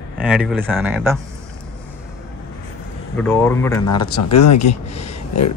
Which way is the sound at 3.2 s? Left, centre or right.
Centre.